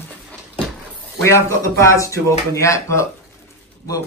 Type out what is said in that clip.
We have got the bags to open yet, but we'll